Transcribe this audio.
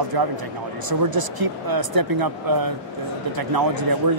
Self-driving technology. So we're just keep stepping up the technology that we're